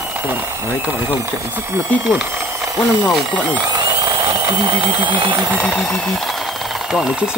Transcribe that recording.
Các bạn ạ. Đấy, các bạn thấy không, chạy rất là tít luôn. Quá là ngầu các bạn ơi. Các bạn thấy chiếc xe.